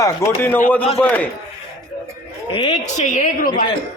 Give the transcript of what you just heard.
गोटी 90 रुपये. 101 रुपये.